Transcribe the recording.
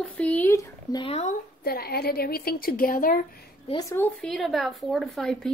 Feed now that I added everything together, this will feed about 4 to 5 people.